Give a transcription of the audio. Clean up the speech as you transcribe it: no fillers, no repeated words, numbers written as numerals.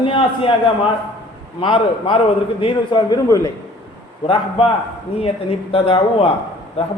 சன்னியாசியாக மாறுவதற்கு தீன் இஸ்லாம் விரும்பவில்லை. ரஹ்பா நீயத்தன் இப்ததஉவா.